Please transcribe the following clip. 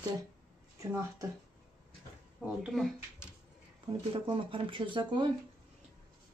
Günahdır. Oldu mu? Bunu belə qoyum, aparım közə qoyum.